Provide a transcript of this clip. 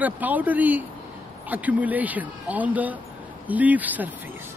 A powdery accumulation on the leaf surface.